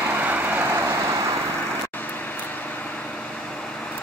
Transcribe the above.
(no speech)